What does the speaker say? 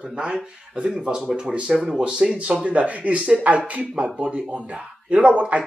9, I think in verse number 27, he was saying something that he said, I keep my body under. In other words, I